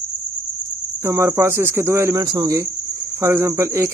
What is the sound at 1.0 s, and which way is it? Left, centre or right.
Speech, right.